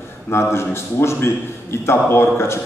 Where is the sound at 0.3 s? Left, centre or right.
Left.